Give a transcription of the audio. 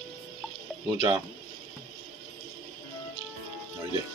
ゴーちゃん。おいで。